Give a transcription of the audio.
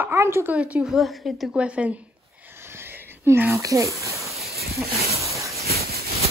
I'm just going to the Griffin. Now, okay.